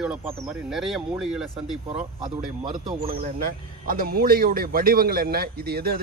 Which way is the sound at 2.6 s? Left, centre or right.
Centre.